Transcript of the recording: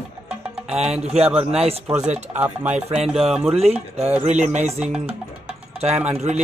And we have a nice project of my friend Murli. Really amazing time and really.